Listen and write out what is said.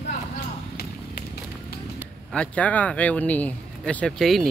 Acara reuni SFC ini.